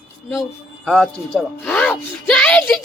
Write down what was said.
9. હા, તું ચાલો. હા, જાય.